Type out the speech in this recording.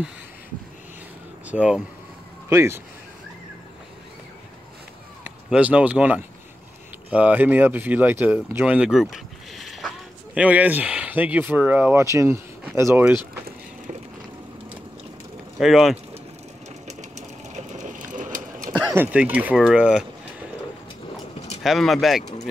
So please let us know what's going on. Hit me up if you'd like to join the group. Anyway, guys, thank you for watching, as always. How you doing? Thank you for having my back.